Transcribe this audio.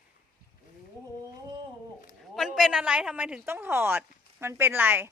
โอ้โห มันเป็นอะไรทำไมถึงต้องถอด มันเป็นอะไร